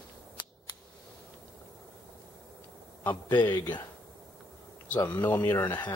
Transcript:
A big, it's a millimeter and a half.